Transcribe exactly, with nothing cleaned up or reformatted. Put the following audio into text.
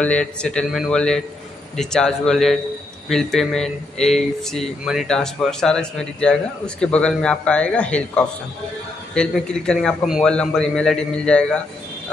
Wallet, settlement wallet, recharge wallet, bill payment, A F C, money transfer, सारा इसमें दिख जाएगा। उसके बगल में आपका आएगा हेल्प का ऑप्शन। हेल्प में क्लिक करेंगे, आपका mobile number, email I D मिल जाएगा।